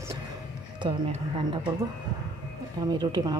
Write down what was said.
তো আমি এখন রান্না করব, আমি রুটি বানাবো।